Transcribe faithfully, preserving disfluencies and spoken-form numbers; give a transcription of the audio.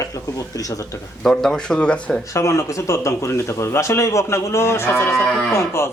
এক লক্ষ বত্রিশ হাজার টাকা। দরদামের সুযোগ আছে? সামান্য কিছু দরদাম করে নিতে পারবে। আসলে এই বকনাগুলো সচরাচর খুব কম পাওয়া।